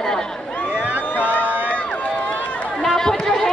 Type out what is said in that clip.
Yeah, Kai. Now put your